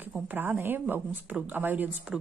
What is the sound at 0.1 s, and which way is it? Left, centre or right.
Speech, right.